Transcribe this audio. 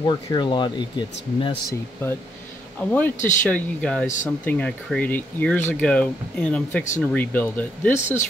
Work here a lot, it gets messy, but I wanted to show you guys something I created years ago and I'm fixing to rebuild it. This is